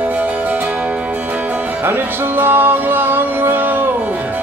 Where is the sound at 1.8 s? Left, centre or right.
Right.